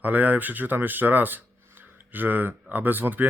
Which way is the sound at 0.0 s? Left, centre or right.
Right.